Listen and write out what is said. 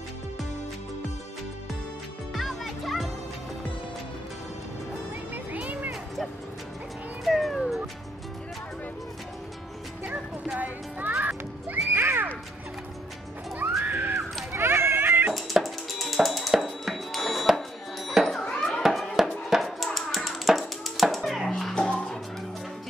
Careful, guys.